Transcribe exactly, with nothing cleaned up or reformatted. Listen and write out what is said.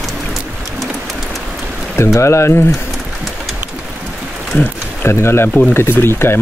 Tenggalan. Ikan tenggalan pun kategori ikan.